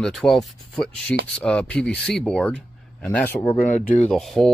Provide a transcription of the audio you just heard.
The 12-foot sheets of PVC board, and that's what we're going to do the whole